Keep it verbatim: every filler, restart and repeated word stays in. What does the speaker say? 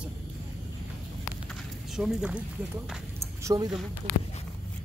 Show me the book, that one. Show me the book.